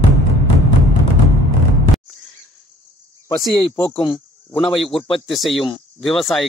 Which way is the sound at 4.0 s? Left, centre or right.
Left.